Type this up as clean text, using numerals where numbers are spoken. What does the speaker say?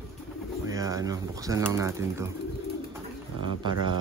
Kaya ano, buksan lang natin to para.